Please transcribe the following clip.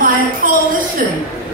By a coalition.